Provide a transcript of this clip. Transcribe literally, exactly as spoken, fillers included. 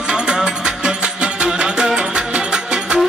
(no speech)